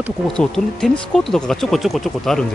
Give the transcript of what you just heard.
あとここそう、テニスコートとかがちょこちょこちょことあるんです。